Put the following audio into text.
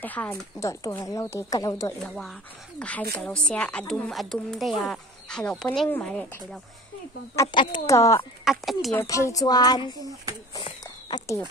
Te khan dawlh tur an lo ti ka lo dawlh lo a ka hain ka lo sia a dum daih a ha loh pawn engmah a reh thei lo a tir phei chuan a tir.